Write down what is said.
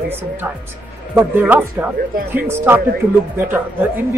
Recent times. But thereafter, things started to look better. The Indian